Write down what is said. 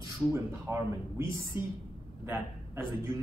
True empowerment. We see that as a unique.